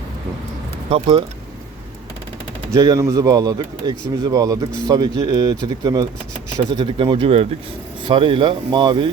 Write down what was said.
Kapı ceryanımızı bağladık. Eksimizi bağladık. Tabii ki şase tetikleme ucu verdik. Sarıyla mavi.